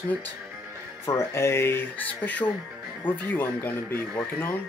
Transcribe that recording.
For a special review I'm going to be working on.